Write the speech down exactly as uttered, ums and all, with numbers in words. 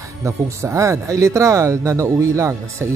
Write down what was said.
na kung saan ay literal na nauwi lang sa